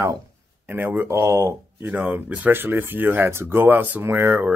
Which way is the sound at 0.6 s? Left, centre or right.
Right.